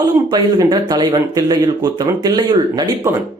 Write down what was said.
பயில்கின்ற தலைவன், தில்லையுள் கூத்தவன், தில்லையுள் நடிப்பவன்.